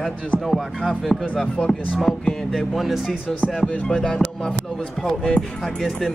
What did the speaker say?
I just know I coughing cause I fucking smoking. They wanna see some savage, but I know my flow is potent. I guess that.